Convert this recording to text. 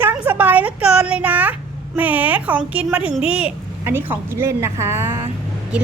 ช่างสบายเหลือเกินเลยนะ แหมของกินมาถึงที่ อันนี้ของกินเล่นนะคะ กิน